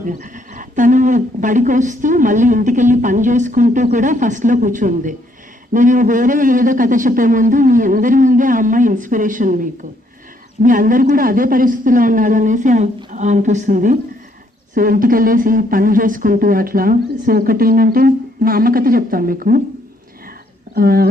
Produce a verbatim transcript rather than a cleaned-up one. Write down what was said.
తను బడికి వస్తూ మళ్ళీ ఇంటికెళ్ళి పని చేసుకుంటూ కూడా ఫస్ట్లో కూర్చుంది. నేను వేరే ఏదో కథ చెప్పే ముందు మీ అందరి ముందే ఆ అమ్మాయి ఇన్స్పిరేషన్ మీకు. మీ అందరు కూడా అదే పరిస్థితిలో ఉన్నారు అనేసి అ- అనిపిస్తుంది. సో ఇంటికి వెళ్ళేసి పని చేసుకుంటూ అట్లా. సో ఒకటి ఏంటంటే మా అమ్మ కథ చెప్తాను మీకు. ఆ,